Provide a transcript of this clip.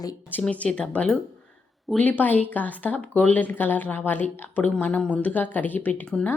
పచ్చిమిర్చి దబ్బలు, ఉల్లిపాయ కాస్త గోల్డెన్ కలర్ రావాలి. అప్పుడు మనం ముందుగా కడిగి పెట్టుకున్న.